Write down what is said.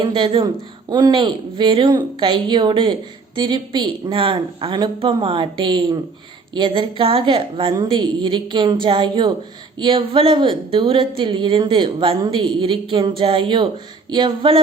அடைந்ததும் உன்னை வெறும் கையோடு திருப்பி நான் அனுப்ப மாட்டேன். எதற்காக வந்து இருக்கின்றாயோ, எவ்வளவு தூரத்தில் இருந்து வந்து இருக்கின்றாயோ, எவ்வளவு.